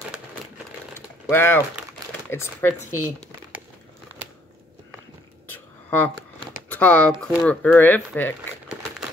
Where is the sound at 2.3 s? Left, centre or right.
Centre.